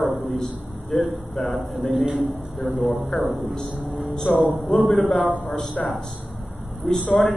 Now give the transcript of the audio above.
Pericles did that, and they named their dog Pericles. So a little bit about our stats. We started